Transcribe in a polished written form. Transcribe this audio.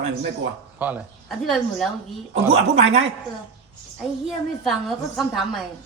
ทำไมถึงไม่กลัว เพราะอะไร อธิบายไปหมดแล้วเมื่อกี้ เอาพูดใหม่ไง ไอ้เฮียไม่ฟังแล้วก็คำถามใหม่